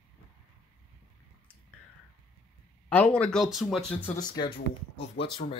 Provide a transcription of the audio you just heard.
I don't want to go too much into the schedule of what's remaining.